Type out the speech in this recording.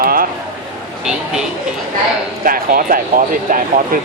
ทิ้งทิ้งทิ้ง จ่ายคอร์สจ่ายคอร์สสิจ่ายคอร์สคือ